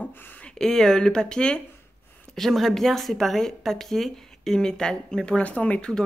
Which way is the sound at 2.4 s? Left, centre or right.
Centre.